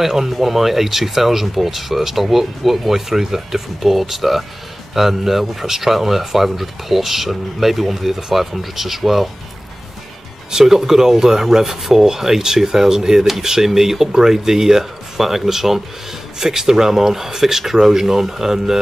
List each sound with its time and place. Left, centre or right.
0.0 s speech: centre
10.6 s speech: centre